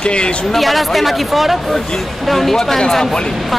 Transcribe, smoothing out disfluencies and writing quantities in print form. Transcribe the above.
I ara estem aquí fora, tots reunits per